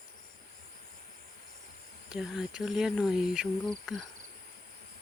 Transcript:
Cho hà cho lia nói rong gốc cơ.